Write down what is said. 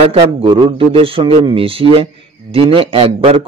Cup গরুর দুধের সঙ্গে মিশিয়ে দিনে একবার।